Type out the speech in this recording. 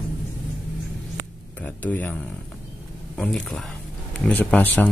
Batu yang unik lah. Ini sepasang.